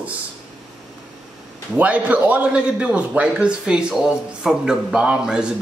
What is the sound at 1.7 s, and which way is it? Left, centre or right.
A man's voice, centre.